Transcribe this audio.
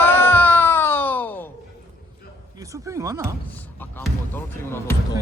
이게 수평이 맞나? 아까 한번 떨어뜨리고 나서부터.